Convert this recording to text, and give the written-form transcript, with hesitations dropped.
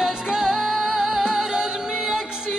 Es que eres mi existencia.